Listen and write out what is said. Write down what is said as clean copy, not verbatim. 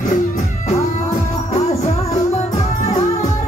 આશા.